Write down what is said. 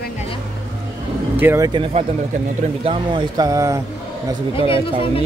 Quiero ver quiénes faltan de los que nosotros invitamos. Ahí está la suscriptora de Estados Unidos.